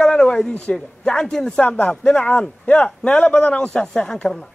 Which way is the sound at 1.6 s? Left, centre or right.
Left.